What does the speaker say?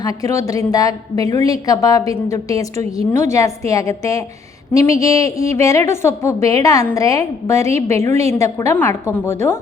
ಹಾಕಿರೋದ್ರಿಂದ ಬೆಳ್ಳುಳ್ಳಿ ಕಬಾಬಿಂದು ಟೇಸ್ಟು ಇನ್ನೂ ಜಾಸ್ತಿ ಆಗುತ್ತೆ. ನಿಮಗೆ ಇವೆರಡು ಸೊಪ್ಪು ಬೇಡ ಅಂದರೆ ಬರೀ ಬೆಳ್ಳುಳ್ಳಿಯಿಂದ ಕೂಡ ಮಾಡ್ಕೊಬೋದು.